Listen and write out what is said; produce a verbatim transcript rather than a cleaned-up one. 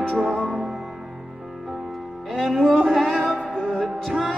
Draw, and we'll have good times.